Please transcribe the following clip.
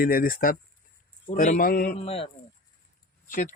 दिसतात. तर मग शेत.